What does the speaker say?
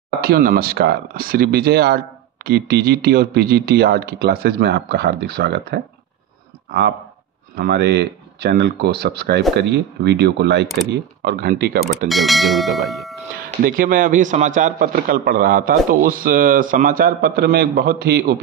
साथियों नमस्कार। श्री विजय आर्ट की टीजीटी और पीजीटी आर्ट की क्लासेज में आपका हार्दिक स्वागत है। आप हमारे चैनल को सब्सक्राइब करिए, वीडियो को लाइक करिए और घंटी का बटन जरूर दबाइए। देखिए, मैं अभी समाचार पत्र कल पढ़ रहा था तो उस समाचार पत्र में एक बहुत ही